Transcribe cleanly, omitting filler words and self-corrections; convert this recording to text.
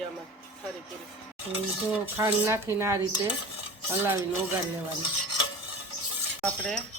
આમાં સારી પૂરી. જો ખાંડ નાખીને આ રીતે હલાવીને ઓગાળી લેવાની આપણે.